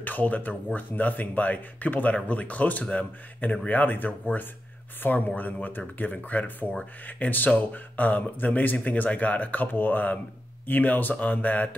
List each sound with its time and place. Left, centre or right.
0.0 s a man's voice: left